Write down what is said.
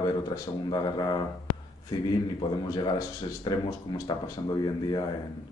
Haber otra segunda guerra civil ni podemos llegar a esos extremos como está pasando hoy en día.